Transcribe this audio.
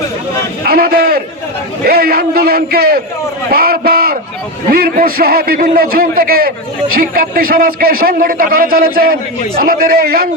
আমাদের এই আন্দোলনকে বারবার মিরপুর সহ বিভিন্ন জোন থেকে শিক্ষার্থী সমাজকে সংগঠিত করে চলেছেন। আমাদের এই।